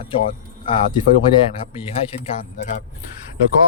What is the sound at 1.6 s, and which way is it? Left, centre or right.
Speech, left.